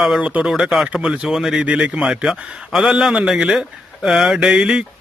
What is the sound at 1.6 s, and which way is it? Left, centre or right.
Speech, centre.